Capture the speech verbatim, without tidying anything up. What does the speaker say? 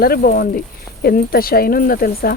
Colour బాగుంది, ఎంత shine ఉందో తెలుసా.